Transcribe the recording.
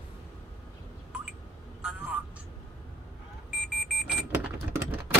Unlocked.